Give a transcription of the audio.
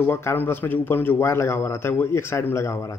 Carbon brush में जो ऊपर में जो वायर लगा हुआ रहता है वो एक साइड में लगा हुआ रहता है।